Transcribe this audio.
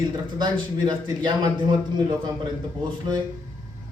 रक्तदान शिबिर असतील, या माध्यमातून मी लोकांपर्यंत पोहोचलो आहे.